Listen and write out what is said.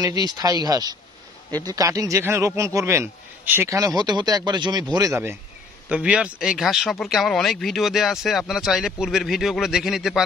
এটি স্থায়ী ঘাস, এটি কাটিং যেখানে রোপণ করবেন সেখানে হতে হতে একবারে জমি ভরে যাবে। তো ভিউয়ার্স, এই ঘাস সম্পর্কে আমার অনেক ভিডিও দেওয়া আছে, আপনারা চাইলে পূর্বের ভিডিওগুলো দেখে নিতে পারেন।